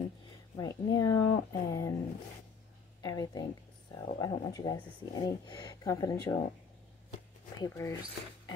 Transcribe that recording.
right now and everything. So I don't want you guys to see any confidential papers.